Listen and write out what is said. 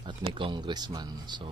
At ni Congressman. So,